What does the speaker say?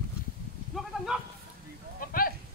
ยกกันยก ไป